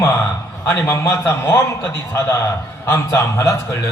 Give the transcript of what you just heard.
आणि मम्माचा मॉम कधी झाला आमचा आम्हालाच कळलं.